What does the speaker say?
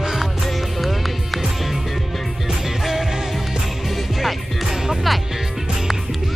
Play. Go play.